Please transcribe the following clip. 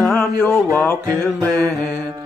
I'm your walking man.